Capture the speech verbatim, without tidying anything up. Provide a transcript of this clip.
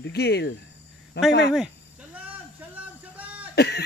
Degil. Mai, mai, mai. Salam, salam sahabat.